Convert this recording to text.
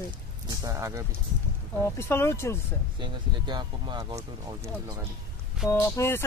দুটা আগৰ পিছ। অঁ, পিছফালৰো চেঞ্জ আছে। চেঞ্জ আছিলে, এতিয়া আকৌ মই আগৰটো অৰিজিনেল লগাই দিছোঁ। তো আপুনি।